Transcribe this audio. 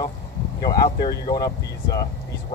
You know, out there you're going up these.